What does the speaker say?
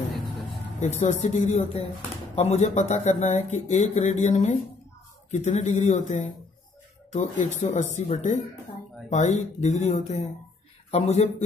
180 degree होते हैं। अब मुझे पता करना है कि एक रेडियन में कितने डिग्री होते हैं, तो 180 बटे पाई डिग्री होते हैं। अब मुझे